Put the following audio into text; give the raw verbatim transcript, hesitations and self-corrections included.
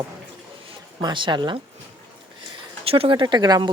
মাশাআল্লাহ। ছোটোখাটো একটা গ্রাম।